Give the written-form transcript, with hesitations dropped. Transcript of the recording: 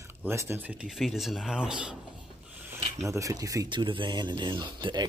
Less than 50 feet is in the house. Another 50 feet to the van, and then the